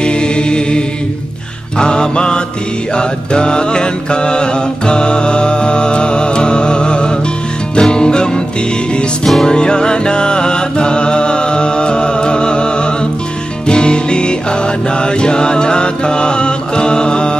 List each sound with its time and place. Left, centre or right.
0.0 s mantra: left
7.7 s music: left
9.2 s music: centre
9.5 s music: left